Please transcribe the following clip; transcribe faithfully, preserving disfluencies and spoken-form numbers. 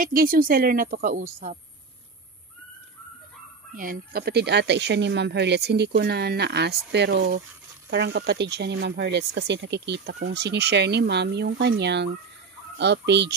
Guys, yung seller na to kausap. Yan, kapatid ata siya ni Ma'am Herlets. Hindi ko na na-ask, pero parang kapatid siya ni Ma'am Herlets kasi nakikita kong sinishare ni Ma'am yung kanyang uh, page.